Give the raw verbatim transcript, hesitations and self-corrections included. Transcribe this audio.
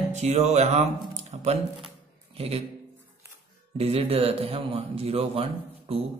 Zero यहाँ अपन एक एक डिजिट दे देते हैं, zero one two.